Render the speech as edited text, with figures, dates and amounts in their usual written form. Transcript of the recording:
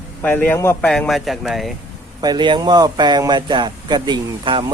ไฟเลี้ยงหม้อแปลงมาจากไหน ไฟเลี้ยงหม้อแปลงมาจากกระดิ่ง timer.